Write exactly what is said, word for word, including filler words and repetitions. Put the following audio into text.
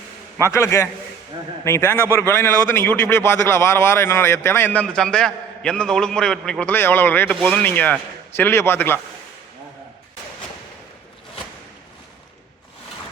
மக்களுக்கு நீங்கள் தேங்காய் பருப்பு விலை நிலவரத்தை நீங்கள் யூடியூப்லேயே பார்த்துக்கலாம். வார வாரம் என்னென்ன தினம் எந்தெந்த சந்தை எந்தெந்த ஒழுங்குமுறை விற்பனை கொடுத்தல எவ்வளோ ரேட்டு போகுதுன்னு நீங்கள் செல்லியே பார்த்துக்கலாம்.